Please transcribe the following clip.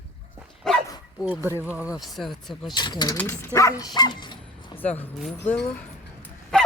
Пообривала все оце, бачите, листя лишнє, загрубила.